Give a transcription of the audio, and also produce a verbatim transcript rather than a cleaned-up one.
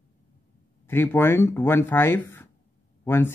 three point one five one.